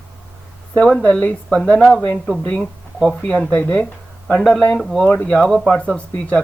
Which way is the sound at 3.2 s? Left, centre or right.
Centre.